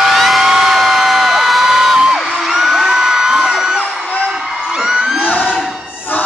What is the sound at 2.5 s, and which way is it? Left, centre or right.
Whoop, centre.